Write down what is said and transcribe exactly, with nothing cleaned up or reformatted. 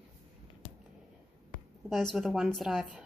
Those were the ones that I've